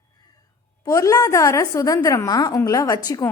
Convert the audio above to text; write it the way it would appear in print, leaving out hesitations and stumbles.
பொருளாதார சுதந்திரமாக உங்களை வச்சுக்கோங்க.